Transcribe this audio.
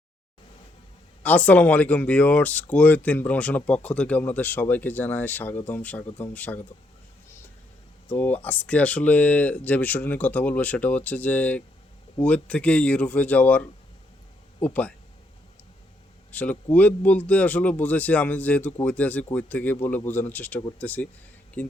আসসালামু আলাইকুম viewers, Kuwait ইনফরমেশনের পক্ষ থেকে আপনাদের সবাইকে জানাই স্বাগতম, স্বাগতম, স্বাগতম। তো আজকে আসলে যে বিষয়টা নিয়ে কথা বলবো সেটা হচ্ছে যে কুয়েত থেকে ইউরোপে যাওয়ার উপায়। আসলে কুয়েত বলতে আসলে বোঝাইছি, আমি যেহেতু কুয়েতে আছি কুয়েত থেকে বলে বোঝানোর চেষ্টা করতেছি, কিন্তু।